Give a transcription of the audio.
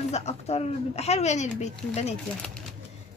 أكتر، بيبقى حلو يعني البيت البنات يعني.